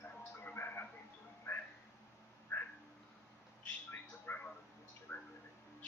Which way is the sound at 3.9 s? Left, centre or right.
Left.